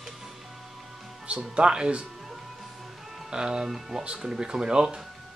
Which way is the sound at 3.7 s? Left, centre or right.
Centre.